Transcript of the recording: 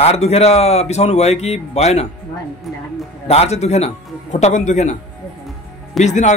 ढाड दुखेर बिसाउनु भयो कि भएन? ढाड चाहिँ दुखेन, खुट्टा पनि दुखेन। 20 दिन।